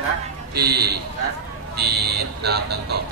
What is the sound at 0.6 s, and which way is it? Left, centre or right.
Speech, right.